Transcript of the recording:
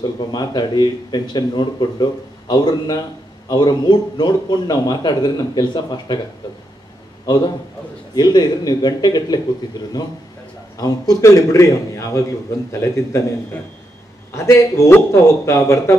ಸ್ವಲ್ಪ ಮಾತಾಡಿ ಟೆನ್ಷನ್ ನೋಡಿಕೊಂಡು ಅವರನ್ನ ಅವರ ಮೂಡ್ ನೋಡ್ಕೊಂಡು ನಾವು ಮಾತಾಡಿದ್ರೆ ನಮ್ಮ ಕೆಲಸ ಫಾಸ್ಟಾಗಿ ಆಗ್ತದೆ, ಹೌದಾ? ಇಲ್ಲದೆ ಇದ್ರೆ ನೀವು ಗಂಟೆಗಟ್ಟಲೆ ಕೂತಿದ್ರು ಅವ್ನು ಕೂತ್ಕೊಳ್ಳಿ ಬಿಡ್ರಿ, ಅವ್ನು ಯಾವಾಗಲೂ ಬಂದು ತಲೆ ತಿಂತಾನೆ ಅಂತ. ಅದೇ ಹೋಗ್ತಾ ಹೋಗ್ತಾ ಬರ್ತಾ.